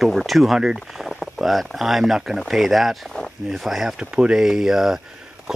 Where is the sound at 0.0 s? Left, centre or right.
Centre.